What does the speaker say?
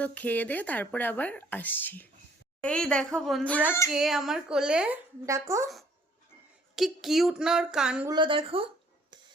তো খেয়ে দিয়ে তারপরে আবার আসছি। এই দেখো বন্ধুরা, কে আমার কোলে, ডাকো। কি কিউট না ওর কানগুলো দেখো।